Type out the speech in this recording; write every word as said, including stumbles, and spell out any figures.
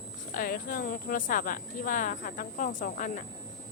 ไอ้เครื่องโทรศัพท์อะที่ว่าขาตั้งกล้องสองอันอะ